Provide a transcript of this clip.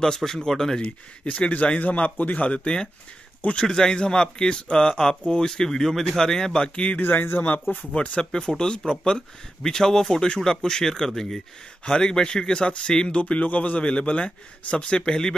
10% cotton है जी। इसके design हम आपको दिखा देते हैं। कुछ डिज़ाइन हम आपको इसके वीडियो में दिखा रहे हैं, बाकी डिज़ाइन हम आपको व्हाट्सएप पे फोटोज प्रॉपर बिछा हुआ फोटोशूट आपको शेयर कर देंगे। हर एक बेडशीट के साथ same 2 pillow covers available हैं। सबसे पहली।